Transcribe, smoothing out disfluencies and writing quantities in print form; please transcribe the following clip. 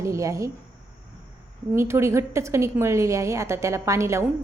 झालेली आहे. मी थोडी घट्टच कणिक मळलेली आहे. आता त्याला पाणी लावून.